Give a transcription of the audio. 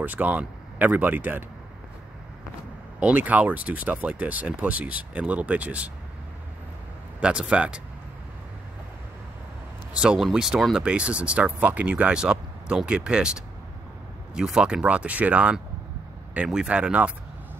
Gone. Everybody dead. Only cowards do stuff like this, and pussies, and little bitches. That's a fact. So when we storm the bases and start fucking you guys up, don't get pissed. You fucking brought the shit on, and we've had enough.